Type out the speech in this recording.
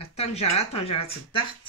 الطنجره، طنجره الضغط.